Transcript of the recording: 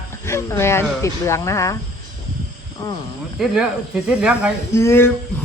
ทำไมอันติดเหลืองนะคะ ติดเหลืองสิติดเหลืองไง